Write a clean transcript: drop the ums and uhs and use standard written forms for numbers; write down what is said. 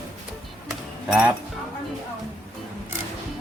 ครับ